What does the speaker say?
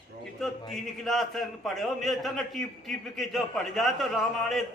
ये तो 3 क्लास संग पढ़े हो, मेरे संग टीप टीप के जो पढ़ जाए तो रामायण।